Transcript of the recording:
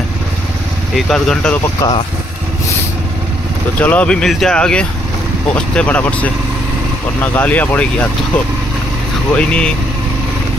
एक आध घंटा तो पक्का। तो चलो अभी मिलते हैं आगे, पहुँचते फटाफट से, वरना गालियाँ पड़ेगी यार। तो कोई नहीं।